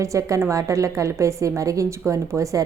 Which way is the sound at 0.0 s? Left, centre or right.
Right.